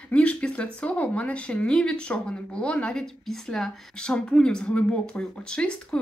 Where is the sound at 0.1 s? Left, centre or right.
Centre.